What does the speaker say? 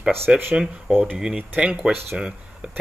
Perception, or do you need 10 questions,